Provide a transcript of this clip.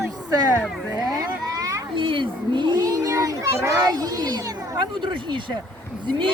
Себе і змінюй країну. А ну дружніше.